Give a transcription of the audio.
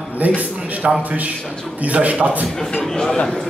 Längsten Stammtisch dieser Stadt.